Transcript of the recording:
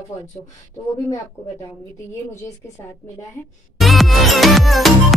Also, तो वो भी मैं आपको बताऊंगी। तो ये मुझे इसके साथ मिला है।